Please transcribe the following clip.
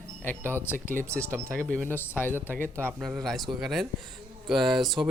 একটা হচ্ছে clip system থাকে, বিভিন্ন সাইজের থাকে। তো আপনারা রাইস কুকারের ছবি।